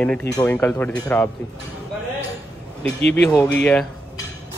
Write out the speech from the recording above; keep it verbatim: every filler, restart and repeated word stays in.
नहीं ठीक हो गई, कल थोड़ी सी ख़राब थी। डिग्गी भी हो गई है।